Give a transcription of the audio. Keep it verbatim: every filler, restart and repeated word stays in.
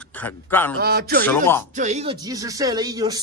开干了啊，这一个这一个鸡是晒了已经。